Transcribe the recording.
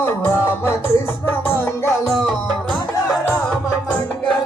Ramakrishna Mangalam. Raja Rama.